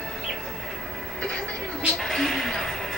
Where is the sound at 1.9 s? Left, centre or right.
Centre.